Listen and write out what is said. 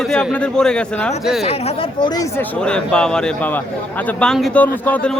আপনাদের পড়ে গেছে না? ওরে বাবা রে বাবা। আচ্ছা, বাঙ্গি তরমুজ কতদিনের?